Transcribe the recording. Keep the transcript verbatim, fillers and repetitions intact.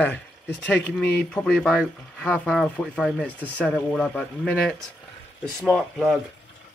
It's taking me probably about half hour, forty-five minutes to set it all up at the minute. The smart plug.